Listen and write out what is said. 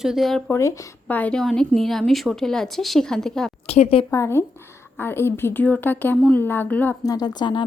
দেওয়ার পরে বাইরে অনেক নিরামিষ হোটেল আছে, সেখান থেকে খেতে পারেন। আর এই ভিডিওটা কেমন লাগলো আপনারা জানাবেন।